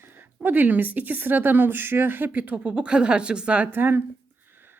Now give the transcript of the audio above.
Modelimiz iki sıradan oluşuyor. Happy topu bu kadarcık zaten.